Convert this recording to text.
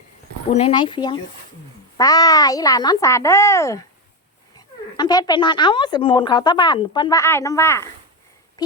อูในไหนเฟียง ไปอีหลานนอนสาดเด้อ น้ำเพชรไปนอนเอ้าสิหมุนเขาตะบ้านเปิ้นว่าอ้ายน้ำว่า